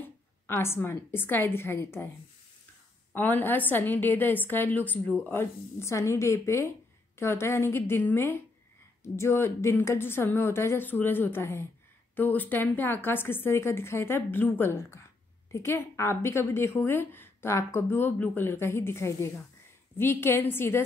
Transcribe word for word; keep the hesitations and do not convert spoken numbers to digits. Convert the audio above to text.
आसमान, स्काई दिखाई देता है। On a sunny day the sky looks blue. और सनी डे पे क्या होता है, यानी कि दिन में जो दिन का जो समय होता है जब सूरज होता है तो उस टाइम पे आकाश किस तरह का दिखाई देता है, ब्लू कलर का। ठीक है, आप भी कभी देखोगे तो आपको भी वो ब्लू कलर का ही दिखाई देगा। We can see the